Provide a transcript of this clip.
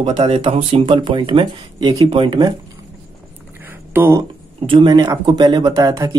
बता देता हूँ सिंपल पॉइंट में, एक ही पॉइंट में। तो जो मैंने आपको पहले बताया था कि